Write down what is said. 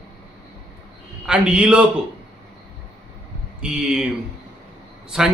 and ఈలోపు ఈ